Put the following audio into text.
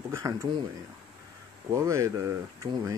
不看中文呀？国外的中文。